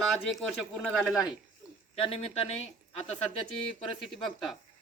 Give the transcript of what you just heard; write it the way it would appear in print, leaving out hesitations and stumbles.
आज एक वर्ष पूर्ण झालेलं आहे. त्या निमित्ताने आता सध्याची परिस्थिती बघता.